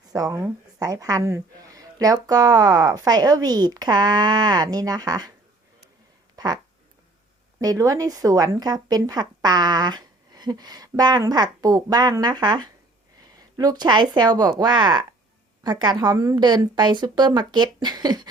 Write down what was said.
สองสายพันธุ์ แล้วก็ fireweed ค่ะ นี่นะคะ ผัก ในรั้วในสวนค่ะ เป็นผักป่า บ้างผักปลูกบ้างนะคะ ลูกชายแซวบอกว่า ผักกาดหอมเดินไปซูเปอร์มาร์เก็ต